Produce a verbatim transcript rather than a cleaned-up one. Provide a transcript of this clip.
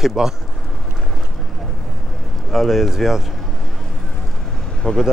Chyba. Ale jest wiatr. Pogoda.